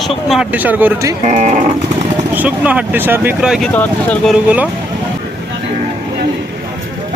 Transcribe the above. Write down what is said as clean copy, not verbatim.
শুকনো হাড্ডিসার গরুটি, শুকনো হাড্ডিসার বিক্রয়কৃত হাড্ডিসার গরুগুলো।